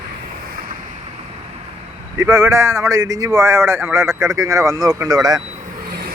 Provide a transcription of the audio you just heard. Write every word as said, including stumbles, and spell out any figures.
ഇപ്പോൾ ഇവിടെ നമ്മൾ ഇടിഞ്ഞു പോയ അവിടെ നമ്മൾ ഇടയ്ക്കിടയ്ക്ക് ഇങ്ങനെ വന്ന് നോക്കുന്നുണ്ട് ഇവിടെ.